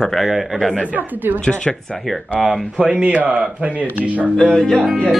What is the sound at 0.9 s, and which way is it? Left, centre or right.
Speech, right.